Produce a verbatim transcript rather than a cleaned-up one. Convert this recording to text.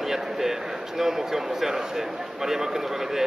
やってて、昨日も今日もお世話になって、丸山君のおかげで。